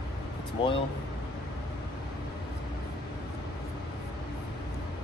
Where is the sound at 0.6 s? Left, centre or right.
Centre.